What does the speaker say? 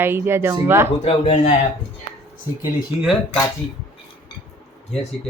આવી ગયા જમવા. ફૂતરા ઉડાડીને આયા આપણે. શીકેલી સિંગ હે, કાચી ઘેર શીકેલી.